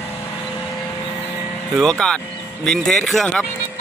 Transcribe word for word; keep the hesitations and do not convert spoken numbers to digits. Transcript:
ถือโอกาสบิน test เครื่องครับ